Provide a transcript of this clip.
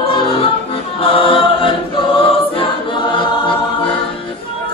Alem.